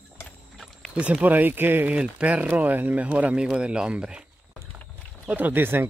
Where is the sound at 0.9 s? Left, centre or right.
Centre.